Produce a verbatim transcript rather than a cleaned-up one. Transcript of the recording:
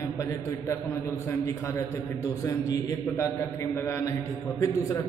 पहले तो इट्राकोनाजोल सौ एम जी खा रहे थे, फिर दो सौ एम जी, एक प्रकार का क्रीम लगाया नहीं ठीक हुआ, फिर दूसरा।